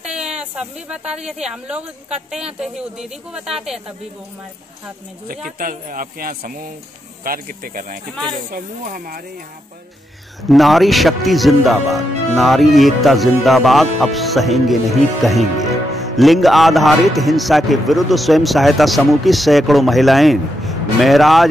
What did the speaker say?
हैं, सब भी बता दिए थे, हम लोग करते हैं तो वो दीदी को बताते हैं, तब भी वो हमारे हाथ में जुड़ जाती है। कितना आपके यहाँ समूह कार्य कितने कर रहे हैं, कितने लोग? समूह हमारे यहाँ पर। नारी शक्ति जिंदाबाद, नारी एकता जिंदाबाद, अब सहेंगे नहीं कहेंगे। लिंग आधारित हिंसा के विरुद्ध स्वयं सहायता समूह की सैकड़ों महिलाएं मेराज।